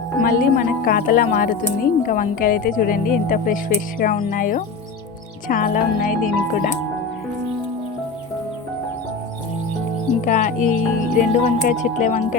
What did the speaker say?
మళ్ళీ మనకు ఖాతలా మారుతుంది. ఇంకా వంకాయలు అయితే చూడండి ఎంత ఫ్రెష్గా ఉన్నాయో, చాలా ఉన్నాయి దీనికి కూడా. ఇంకా ఈ రెండు వంకాయ చెట్ల వంకాయ.